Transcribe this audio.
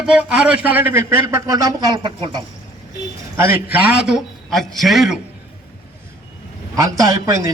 ఆ రోజు కావాలంటే వీళ్ళు పేర్లు పెట్టుకుంటాము, కాళ్ళు పట్టుకుంటాము. అది కాదు, అది చేయరు. అంతా అయిపోయింది.